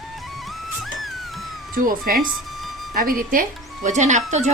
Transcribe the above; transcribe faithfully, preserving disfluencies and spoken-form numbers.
જુઓ ફ્રેન્ડ્સ, આવી રીતે વજન આપતો.